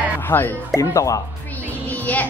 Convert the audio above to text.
係點讀啊？ Privet。